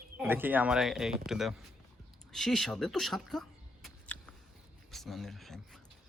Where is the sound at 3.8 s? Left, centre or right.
Centre.